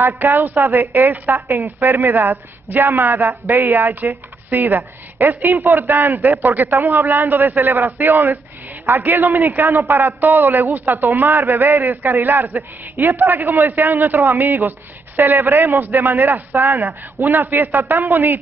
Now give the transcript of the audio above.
A causa de esta enfermedad llamada VIH-Sida. Es importante porque estamos hablando de celebraciones. Aquí el dominicano para todo le gusta tomar, beber y descarrilarse. Y es para que, como decían nuestros amigos, celebremos de manera sana una fiesta tan bonita.